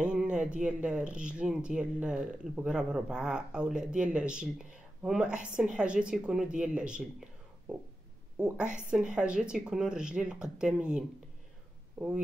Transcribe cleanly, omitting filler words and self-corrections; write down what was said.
ديال الرجلين ديال البقرة بربعه او لا ديال العجل، هما أحسن حاجة تيكونوا ديال العجل، وأحسن حاجة تيكونوا الرجلين القداميين.